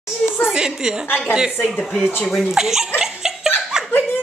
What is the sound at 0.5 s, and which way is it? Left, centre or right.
Speech, centre.